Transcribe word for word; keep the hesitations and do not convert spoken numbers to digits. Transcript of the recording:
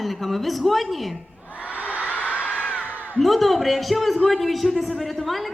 Ви згодні? Ну добре, якщо ви згодні відчути себе рятувальниками,